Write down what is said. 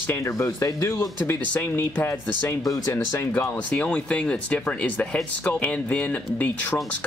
Standard boots. They do look to be the same knee pads, the same boots, and the same gauntlets. The only thing that's different is the head sculpt and then the trunks.